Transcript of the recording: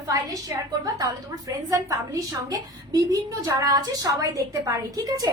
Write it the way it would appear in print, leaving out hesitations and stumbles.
প্রোফাইলে শেয়ার করবা, তাহলে তোমার ফ্রেন্ডস এন্ড ফ্যামিলির সঙ্গে বিভিন্ন যারা আছে সবাই দেখতে পারে, ঠিক আছে?